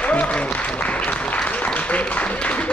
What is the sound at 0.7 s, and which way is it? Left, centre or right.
Applause, left.